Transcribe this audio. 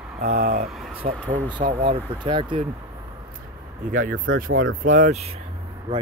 Total saltwater protected. You got your freshwater flush right.